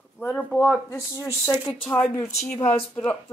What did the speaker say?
Letterblock, this is your second time your team has been up for